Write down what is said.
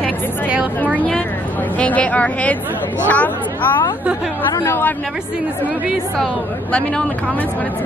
Texas, California, and get our heads chopped off. I don't know, I've never seen this movie, so let me know in the comments what it's